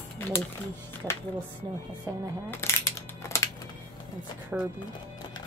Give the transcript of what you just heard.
Macy, she's got the little snow Santa hat. That's Kirby.